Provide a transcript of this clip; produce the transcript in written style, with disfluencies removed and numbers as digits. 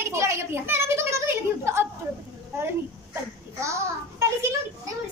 कितनी लड़ाई होती है। मैंने अभी तुम्हें तो नहीं लगी। अब चलो पहले इसकी।